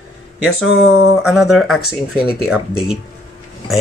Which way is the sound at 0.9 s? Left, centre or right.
Centre.